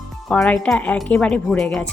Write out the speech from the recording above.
কড়াইটা একেবারে ভরে গেছে।